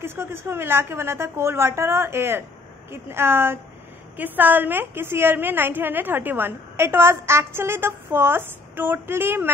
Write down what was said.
किसको किसको मिला के बना था? कोल, वाटर और एयर। किस साल में, किस ईयर में? 1931। It was actually the first totally